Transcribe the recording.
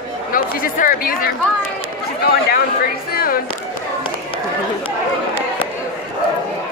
Nope, she's just her abuser. Bye. She's going down pretty soon.